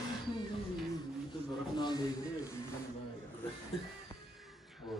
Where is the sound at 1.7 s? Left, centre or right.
Centre.